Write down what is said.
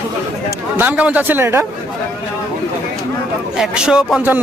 দাম কেমন চাচ্ছিলেন এটা? 155।